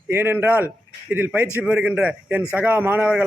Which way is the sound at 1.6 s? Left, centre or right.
Centre.